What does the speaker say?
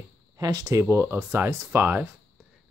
hash table of size 5.